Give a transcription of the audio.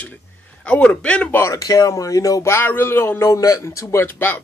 I would have been bought a camera, you know, but I really don't know nothing too much about